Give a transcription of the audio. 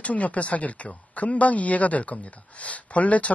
해충 옆에 사길교. 금방 이해가 될 겁니다. 벌레처럼.